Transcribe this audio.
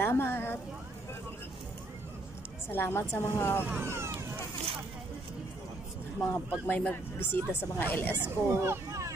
Salamat. Salamat sa mga pag may magbisita sa mga LS ko.